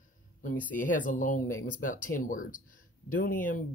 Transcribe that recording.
Let me see. It has a long name. It's about 10 words. Duniam